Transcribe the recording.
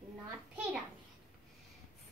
Not paint on it.